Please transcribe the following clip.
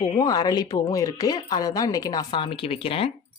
பூவும் அரளிப்பூவும் இருக்குது. அதை தான் இன்றைக்கி நான் சாமிக்கு வைக்கிறேன்.